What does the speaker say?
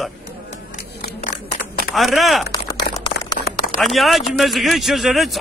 Ара ани аџьма зӷьычыз рыцҳа.